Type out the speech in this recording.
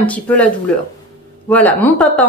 Un petit peu la douleur. Voilà, mon papa.